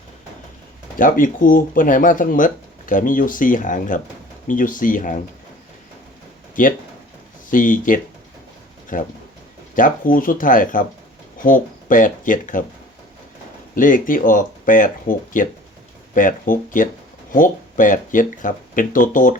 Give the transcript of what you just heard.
จับอีกคู่เพิ่นให้มาทั้งหมดก็มีอยู่4หางครับ มีอยู่4หาง 7 4 7ครับ จับคู่สุดท้ายครับ6 8 7ครับ เลขที่ออก8 6 7 8 6 7 6 8 7ครับ เป็นตัวโตด